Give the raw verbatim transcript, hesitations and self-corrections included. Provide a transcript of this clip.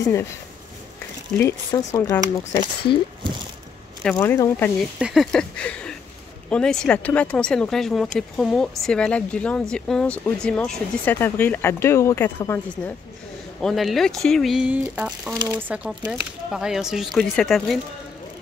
Dix-neuf. Les cinq cents grammes. Donc celle-ci, elles vont aller dans mon panier. On a ici la tomate ancienne. Donc là, je vous montre les promos. C'est valable du lundi onze au dimanche dix-sept avril à deux euros quatre-vingt-dix-neuf. On a le kiwi à un euro cinquante-neuf. Pareil, hein, c'est jusqu'au dix-sept avril.